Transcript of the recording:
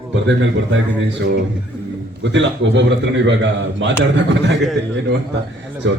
ಪರದೆ ಮೇಲೆ ಬರ್ತಾ ಇದ್ದೀನಿ. ಸೊ ಗೊತ್ತಿಲ್ಲ, ಒಬ್ಬೊಬ್ಬರ ಹತ್ರನೂ ಇವಾಗ ಮಾತಾಡ್ದಾಗ ಗೊತ್ತಾಗುತ್ತೆ ಏನು ಅಂತ. ಸೊ.